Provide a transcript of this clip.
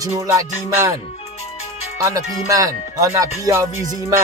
Like D-Man. I'm the P-Man. I'm that PRVZ man.